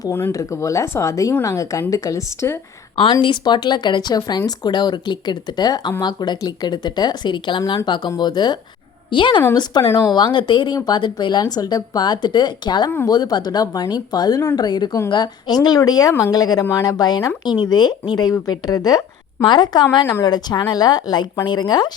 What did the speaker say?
போகணுன்னு இருக்கு போல். ஸோ அதையும் நாங்கள் கண்டு கழிச்சிட்டு ஆன் the ஸ்பாட்டில் கிடைச்ச ஃப்ரெண்ட்ஸ் கூட ஒரு கிளிக் எடுத்துகிட்டு, அம்மா கூட கிளிக் எடுத்துகிட்டு, சரி கிளம்பலான்னு பார்க்கும்போது ஏன் நம்ம மிஸ் பண்ணணும், வாங்க தேரையும் பார்த்துட்டு போயிடலான்னு சொல்லிட்டு பார்த்துட்டு கிளம்பும்போது பார்த்தோன்னா மணி 11:30 இருக்குங்க. எங்களுடைய மங்களகரமான பயணம் இனிதே நிறைவு பெற்றது. மறக்காமல் நம்மளோட சேனலை லைக் பண்ணிடுங்க.